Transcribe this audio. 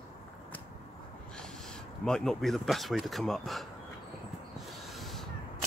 Might not be the best way to come up.